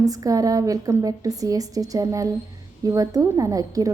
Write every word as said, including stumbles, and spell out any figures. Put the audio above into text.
ನಮಸ್ಕಾರ, welcome back to C S J channel. ಇವತ್ತು ನಾನು ಅಕ್ಕಿ.